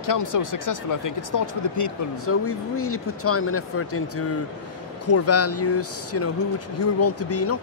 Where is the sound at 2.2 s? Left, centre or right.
Left.